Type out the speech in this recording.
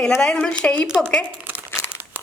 അതായത് നമ്മൾ ഷേപ്പൊക്കെ.